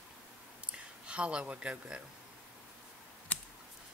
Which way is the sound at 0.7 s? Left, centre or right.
Right.